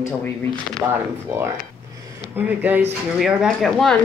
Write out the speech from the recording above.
Until we reach the bottom floor. Alright guys, here we are back at 1.